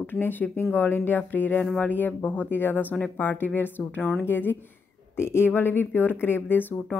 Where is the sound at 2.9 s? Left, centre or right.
Left.